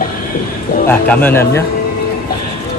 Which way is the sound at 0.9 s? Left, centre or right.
Centre.